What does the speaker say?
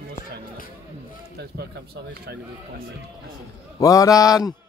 Was training there. Dennis Bergkamp son is training with Bromley. Well done.